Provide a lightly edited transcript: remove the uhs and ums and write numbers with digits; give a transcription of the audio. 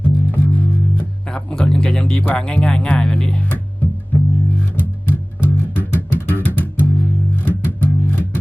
นะครับ มันก็ยังจะยังดีกว่าง่ายๆ ง่ายแบบนี้